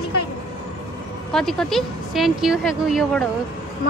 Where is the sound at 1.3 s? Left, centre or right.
Centre.